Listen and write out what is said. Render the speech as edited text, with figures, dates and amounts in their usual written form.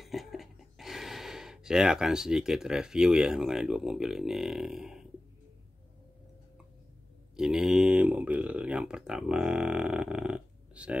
Saya akan sedikit review ya mengenai dua mobil ini. Ini mobil yang pertama saya.